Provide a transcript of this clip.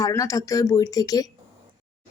ধারণা থাকতে হবে বইয়ের থেকে।